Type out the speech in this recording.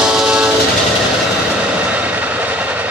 (no speech)